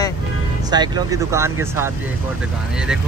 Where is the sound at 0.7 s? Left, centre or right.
Centre.